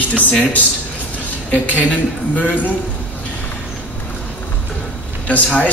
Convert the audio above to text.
Selbst erkennen mögen. Das heißt,